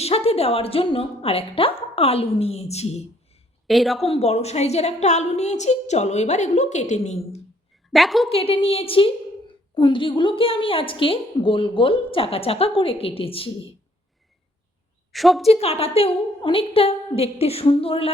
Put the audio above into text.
সাথে দেওয়ার জন্য আর একটা আলু নিয়েছি, এইরকম বড় সাইজের একটা আলু নিয়েছি। চলো এবার এগুলো কেটে নিই। দেখো কেটে নিয়েছি। কুঁদরিগুলোকে আমি আজকে গোল গোল চাকা চাকা করে কেটেছি। সবজি কাটাতেও অনেকটা দেখতে সুন্দর।